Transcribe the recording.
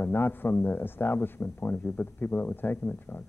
Not from the establishment point of view, but the people that were taking the drugs.